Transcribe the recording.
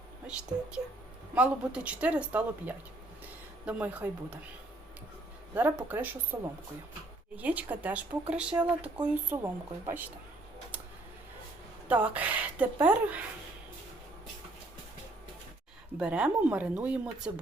Бачите, які? Мало бути 4, стало 5. Думаю, хай буде. Зараз покришу соломкою. Яєчка теж покришила такою соломкою, бачите? Так, тепер беремо, маринуємо цибулю.